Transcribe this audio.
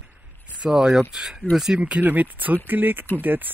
So, ihr habt über 7 Kilometer zurückgelegt und jetzt